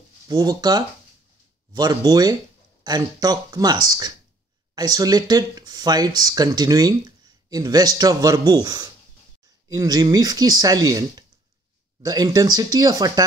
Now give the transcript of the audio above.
Popovka, Verboe and Tokmak. Isolated fights continuing in west of Verbove. In Rymivka salient, the intensity of attack